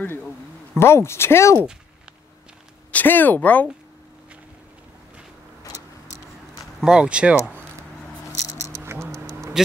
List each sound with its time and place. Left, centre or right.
0.7 s speech: left
2.9 s speech: left
6.8 s speech: centre
8.8 s a sound: right